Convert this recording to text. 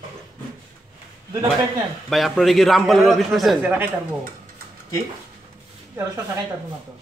দুইটা প্রেগনেন্ট। ভাই আপনারা কি রামপালের অফিস পাইছেন? এরা খাইতারবো। কি? এরা শশা খাইতারবো না তো।